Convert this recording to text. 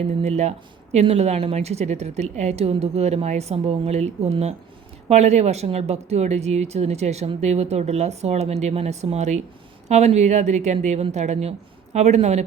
നിന്നില്ല എന്നുള്ളതാണ് മനുഷ്യചരിത്രത്തിൽ ഏറ്റവും ദുഃഖകരമായ സംഭവങ്ങളിൽ ഒന്ന്. വളരെ വർഷങ്ങൾ ഭക്തിയോടെ ജീവിച്ചതിനു ശേഷം ദൈവത്തോടുള്ള സോളമന്റെ മനസ്സ് മാറി. അവൻ വീഴാതിരിക്കാൻ ദൈവം തടഞ്ഞു. അവിടുന്ന് അവന്